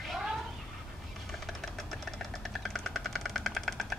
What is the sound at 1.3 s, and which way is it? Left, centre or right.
Engine, centre.